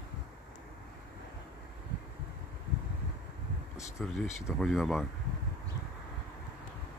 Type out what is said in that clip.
Z 40 to chodzi na bank.